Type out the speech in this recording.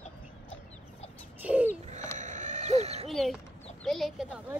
وليه؟ ليه كده؟